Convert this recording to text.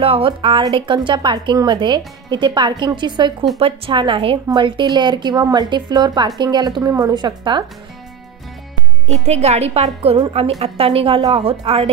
आहोत आर डेक्कनच्या पार्किंगमध्ये. इथे पार्किंगची सोय खूपच छान आहे. मल्टी लेअर किंवा multi floor parking याला तुम्ही म्हणू शकता. इथे गाडी पार्क करून आम्ही आत्ता निघालो आहोत आर.